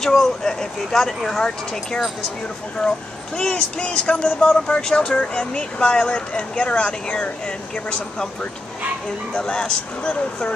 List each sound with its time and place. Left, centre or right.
0.0 s speech: centre
3.3 s speech: centre
9.3 s speech: centre